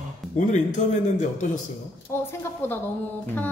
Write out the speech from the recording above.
오늘 인터뷰했는데 어떠셨어요? 생각보다 너무 편한.